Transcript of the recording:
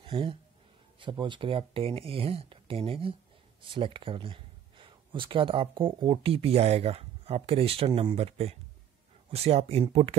हैं। सपोज करिए आप 10A हैं तो 10A select कर लें। उसके बाद आपको OTP आएगा आपके रजिस्टर्ड नंबर पे, उसे आप इनपुट।